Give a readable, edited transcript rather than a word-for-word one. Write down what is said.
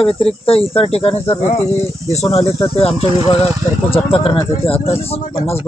व्यतिरिक्त इतर ठिकाणी जर रेती दिसून आली तर ते आमच्या विभागातर्फे जप्त करण्यात येते. आताच 50.